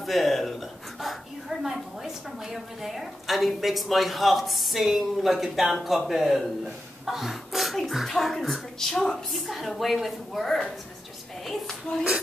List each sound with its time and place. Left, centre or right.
0.0 s a sound: centre
2.4 s a woman's voice: centre
11.9 s speech: centre